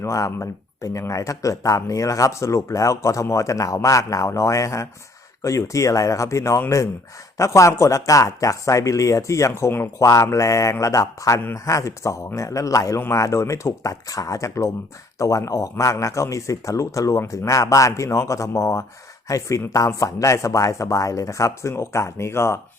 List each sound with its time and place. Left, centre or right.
0.0 s speech: left